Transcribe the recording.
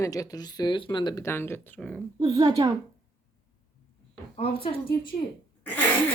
Götürürsüz? Mən də bir dənə götürüm. Uzacağım. Abi sən deyib ki.